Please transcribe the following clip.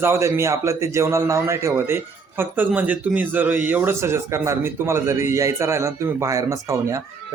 जाऊ द्या, मी आपलं ते जेवणाला नाव नाही ठेवत आहे. फक्तच म्हणजे तुम्ही जर एवढंच सजेस्ट करणार मी तुम्हाला, जरी यायचं राहिला ना, तुम्ही बाहेरनंच खाऊन या.